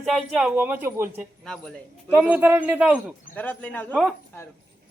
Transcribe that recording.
જાય છે, આવું આમાં ચો બોલ છે? ના બોલે. તો હું તરત લેતા આવું છું. તરત લઈને આવજો. હો. સારું.